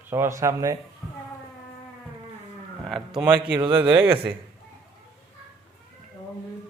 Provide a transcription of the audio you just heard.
সবার সামনে। আর তোমার কি রোজা ধরে গেছে?